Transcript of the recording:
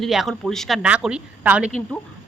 যদি এখন পরিষ্কার না করি তাহলে কিন্তু